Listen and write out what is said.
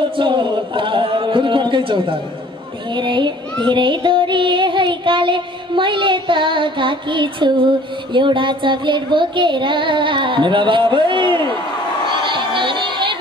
चौतारो। खुरकोटकै चौतारो। धेरै धेरै दोरिए है काले, मैले त गएकी छु एउटा चक्लेट बोकेर। मेरा बाबै।